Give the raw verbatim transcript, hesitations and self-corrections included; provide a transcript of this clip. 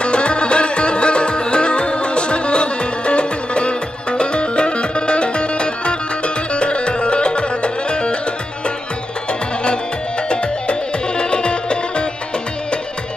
Hadi, hadi, hadi, maşallah.